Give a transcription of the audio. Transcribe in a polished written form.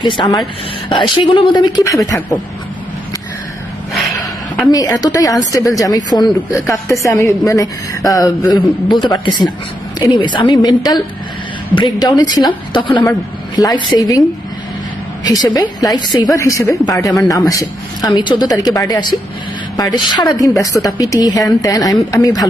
List আমার সেগুলোর মধ্যে আমি কিভাবে থাকবো? আমি এতটাই আনস্টেবল যে আমি ফোন কাঁপতেছে, আমি মানে বলতে পারতেছি না। এনিওয়েজ, আমি মেন্টাল ব্রেকডাউনে ছিলাম। তখন আমার লাইফ সেভিং হিসেবে, লাইফ সেভার হিসেবে বার্ডে আমার নাম আসে। আমি 14 তারিখে বার্ডে আসি। বার্ডে সারাদিন ব্যস্ততা, পিটি, হ্যান ত্যান, আমি ভালো।